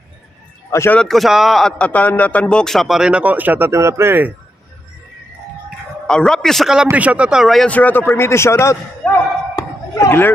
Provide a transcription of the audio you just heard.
Shoutout ko sa Atan Box, sa pa rin ako. Shoutout nyo na pre. Rapi sa Kalamdi, shoutout. Ryan Serato Permiti, shoutout. Aguilar.